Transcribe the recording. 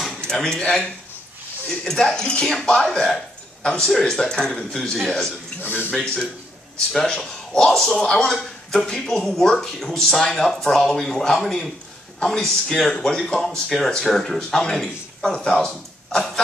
I mean, and that you can't buy that. I'm serious, that kind of enthusiasm. I mean, it makes it special. Also, I want to, the people who work here, who sign up for Halloween, how many scare, what do you call them? Scaracters. How many? About 1,000.